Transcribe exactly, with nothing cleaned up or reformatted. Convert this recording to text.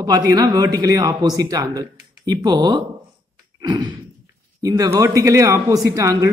பார்த்தீங்கன்னா vertically opposite angle. இப்போ இந்த vertically opposite angle.